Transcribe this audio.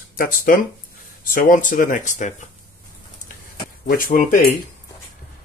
That's done. So on to the next step, which will be